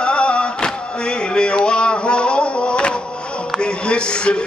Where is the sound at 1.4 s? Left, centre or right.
Left.